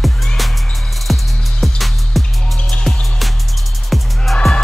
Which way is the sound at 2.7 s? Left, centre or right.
Centre.